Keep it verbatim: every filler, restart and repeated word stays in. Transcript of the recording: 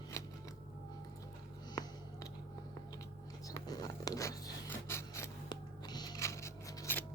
Tamamdır.